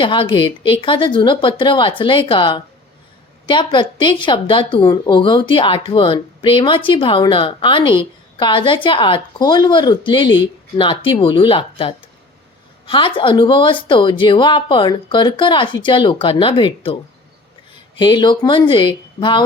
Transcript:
चहा घेत एखादं जुनं पत्र वाचलंय का? त्या प्रत्येक शब्दातून ओघवती आठवण, प्रेमाची भावना आणि काळजाच्या आत खोलवर रुतलेली नाती बोलू लागतात. हाच अनुभव असतो जेव्हा आपण कर्क राशीच्या लोकांना भेटतो. हे लोक म्हणजे भावना.